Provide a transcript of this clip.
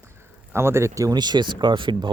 আমাদের একটি 1900 square feet.